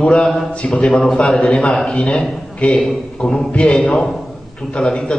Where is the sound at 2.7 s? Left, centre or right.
Centre.